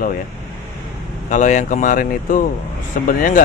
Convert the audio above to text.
Ya. Kalau yang kemarin itu sebenarnya nggak.